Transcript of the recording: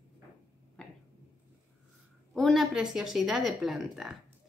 Bueno, una preciosidad de planta.